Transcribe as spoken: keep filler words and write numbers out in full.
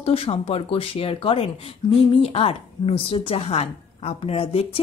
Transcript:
সম্পর্ক শেয়ার করেন মিমি আর নুসরত জাহান। আপনারা দেখছেন।